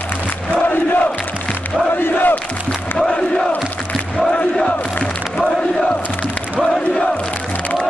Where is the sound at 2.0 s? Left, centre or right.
Left.